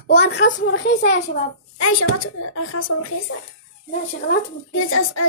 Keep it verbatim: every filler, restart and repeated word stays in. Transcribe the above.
وارخصهم رخيصة يا شباب. اي شغلات ارخص ورخيصة. لا، شغلاتهم. قلت أص...